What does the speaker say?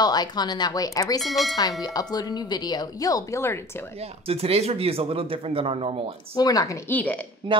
Icon, and that way every single time we upload a new video, you'll be alerted to it. Yeah. So today's review is a little different than our normal ones. Well, we're not gonna eat it. No.